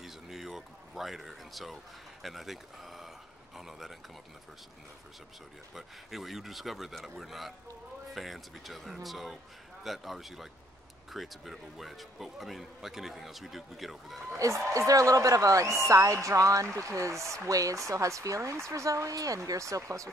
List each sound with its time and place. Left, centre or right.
0.0 s a sound: centre
2.2 s speech: centre
5.8 s speech: centre
14.3 s speech: right
14.7 s speech: right
16.6 s speech: right